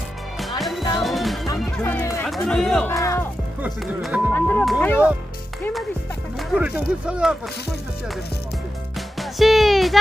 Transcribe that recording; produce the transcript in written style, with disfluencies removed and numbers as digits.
아름다운 장피천을 만들어요. 만들어 가요. 세 마디씩 딱. 문구를 좀 써갖고 두고 있었어야 되는 것 같아. 시작.